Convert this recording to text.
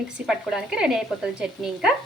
Mixie పట్టుకోవడానికి ready అయిపోతుంది చట్నీ. ఇంకా.